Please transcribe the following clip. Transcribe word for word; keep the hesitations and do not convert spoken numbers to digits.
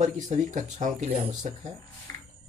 की सभी कक्षाओं के लिए आवश्यक है।